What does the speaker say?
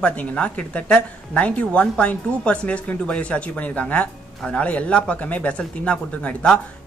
பார்த்தீங்கன்னா கிட்டத்தட்ட 91.2% screen to body achieve பண்ணியிருக்காங்க. அதனால எல்லா பக்கமே பெசல் தின்னா கொடுத்துருக்காங்க தான்.